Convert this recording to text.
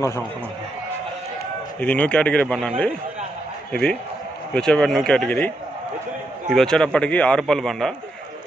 ఇది new category బండి అండి. ఇది వచ్చేటప్పటి న్యూ కేటగిరీ. ఇది వచ్చేటప్పటికి 6 పళ్ళు బండ.